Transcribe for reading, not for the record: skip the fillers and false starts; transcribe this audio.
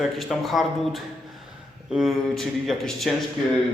Jakiś tam hardwood, czyli jakieś ciężkie.